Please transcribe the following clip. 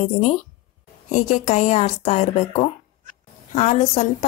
ಇದ್ದೀನಿ. ಹೀಗೆ ಕೈ ಆಡಿಸ್ತಾ ಇರಬೇಕು. ಹಾಲು ಸ್ವಲ್ಪ.